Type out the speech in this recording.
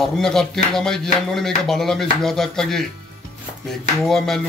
තරුණ කට්ටියට තමයි කියන්න ඕනේ මේක බලලා මේ සුජාතා අක්කගේ මේ ගෝවා.